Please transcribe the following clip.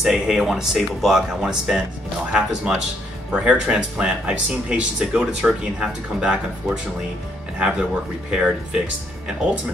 Say, hey, I want to save a buck, I want to spend half as much for a hair transplant. I've seen patients that go to Turkey and have to come back, unfortunately, and have their work repaired and fixed, and ultimately